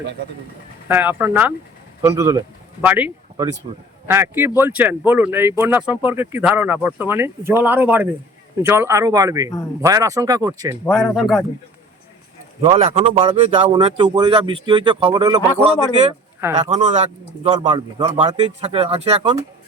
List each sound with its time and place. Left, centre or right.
0.9 s speech: centre
10.9 s speech: centre
12.7 s speech: right